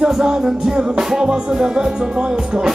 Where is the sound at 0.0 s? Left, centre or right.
Centre.